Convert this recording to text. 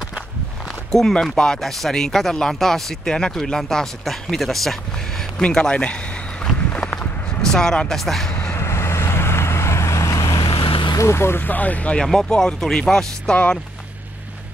Kummempaa tässä, niin katsellaan taas sitten ja näkyillään taas, että mitä tässä, minkälainen saadaan tästä ulkoilusta aikaa. Ja mopoauto tuli vastaan.